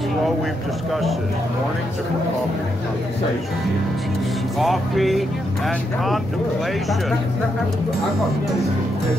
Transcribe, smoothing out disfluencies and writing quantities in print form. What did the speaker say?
Well, we've discussed this. Mornings are for coffee and contemplation. Coffee and contemplation.